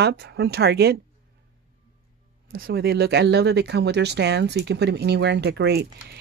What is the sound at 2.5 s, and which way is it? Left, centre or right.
Speech, right.